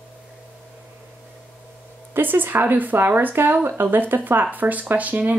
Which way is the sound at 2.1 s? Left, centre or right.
Right.